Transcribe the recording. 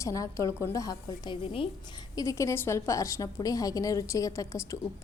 ಚೆನ್ನಾಗಿ ತೊಳ್ಕೊಂಡು ಹಾಕ್ಕೊಳ್ತಾ ಇದ್ದೀನಿ. ಇದಕ್ಕೇ ಸ್ವಲ್ಪ ಅರಿಶಿನ ಪುಡಿ, ಹಾಗೆಯೇ ರುಚಿಗೆ ತಕ್ಕಷ್ಟು ಉಪ್ಪು.